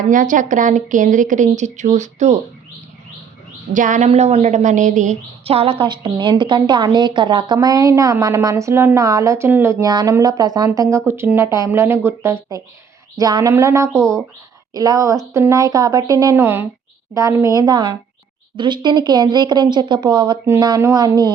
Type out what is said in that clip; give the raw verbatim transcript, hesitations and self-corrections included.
ఆజ్ఞాచక్రాన్ని కేంద్రీకరించి చూస్తూ ధ్యానంలో ఉండడం అనేది చాలా కష్టం. ఎందుకంటే అనేక రకమైన మన మనసులో ఉన్న ఆలోచనలు ధ్యానంలో ప్రశాంతంగా కూర్చున్న టైంలోనే గుర్తొస్తాయి. ధ్యానంలో నాకు ఇలా వస్తున్నాయి కాబట్టి నేను దాని మీద దృష్టిని కేంద్రీకరించకపోతున్నాను అని.